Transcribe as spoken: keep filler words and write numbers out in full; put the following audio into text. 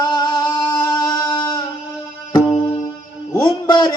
उंबर.